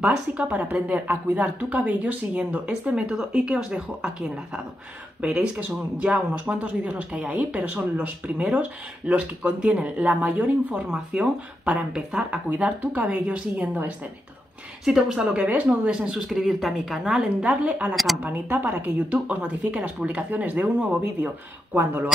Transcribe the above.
Básica para aprender a cuidar tu cabello siguiendo este método y que os dejo aquí enlazado. Veréis que son ya unos cuantos vídeos los que hay ahí, pero son los primeros, los que contienen la mayor información para empezar a cuidar tu cabello siguiendo este método. Si te gusta lo que ves, no dudes en suscribirte a mi canal, en darle a la campanita para que YouTube os notifique las publicaciones de un nuevo vídeo cuando lo